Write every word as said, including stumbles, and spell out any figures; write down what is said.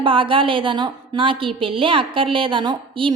బాగాలేదనో, నాకీ పెళ్ళే అక్కర్లేదనో ఈ.